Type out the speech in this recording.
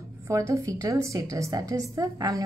For the fetal status, that is the